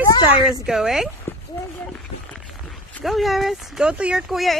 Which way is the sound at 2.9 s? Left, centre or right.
Centre.